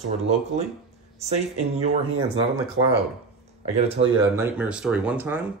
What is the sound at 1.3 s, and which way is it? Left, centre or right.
Speech, right.